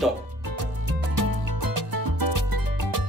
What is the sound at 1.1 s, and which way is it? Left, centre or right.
Music, right.